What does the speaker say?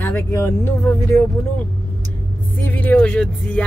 Avèk yon nouvo videyo pou nou. Ti videyo jodi.